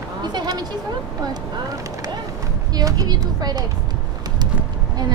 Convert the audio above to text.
You say ham and cheese for him? Or? Yeah. Here, I'll give you 2 fried eggs. And